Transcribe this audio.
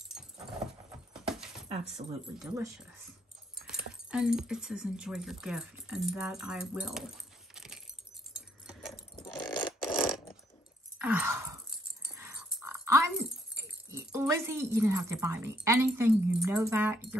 Absolutely delicious. And it says, enjoy your gift, and that I will. Oh, Lizzie, you didn't have to buy me anything. You know that.